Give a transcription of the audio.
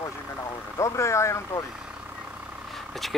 Položíme nahoře. Dobře, já jenom tolik. Počkej.